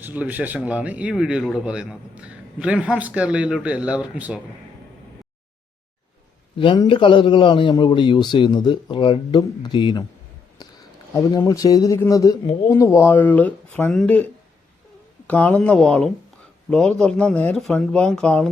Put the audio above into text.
വിശേഷങ്ങളാണ് ഈ വീഡിയോയിലൂടെ പറയുന്നത്. ഡ്രീം ഹോംസ് കേരളയിലോട്ട് എല്ലാവർക്കും സ്വാഗതം. രണ്ട് കളറുകളാണ് നമ്മളിവിടെ യൂസ് ചെയ്യുന്നത്, റെഡും ഗ്രീനും. അപ്പോൾ നമ്മൾ ചെയ്തിരിക്കുന്നത് മൂന്ന് വാളിൽ ഫ്രണ്ട് കാണുന്ന വാളും ഡോർ തുറന്നാൽ നേരെ ഫ്രണ്ട് ഭാഗം കാണുന്ന.